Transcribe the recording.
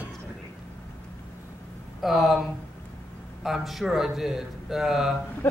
I'm sure I did.